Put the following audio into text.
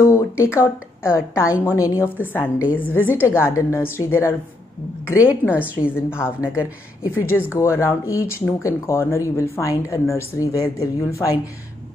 So take out time on any of the Sundays, visit a garden nursery. There are great nurseries in Bhavnagar. If you just go around each nook and corner, you will find a nursery where there you'll find